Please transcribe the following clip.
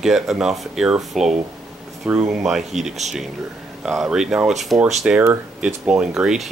Get enough airflow through my heat exchanger. Right now it's forced air. It's blowing great.